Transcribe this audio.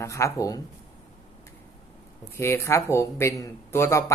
นะครับผม โอเคครับผมเป็นตัวต่อไป